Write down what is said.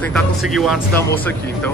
Tentar conseguir o WhatsApp da moça aqui, então.